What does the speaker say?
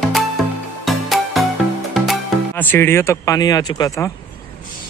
सीढ़ियों तक पानी आ चुका था।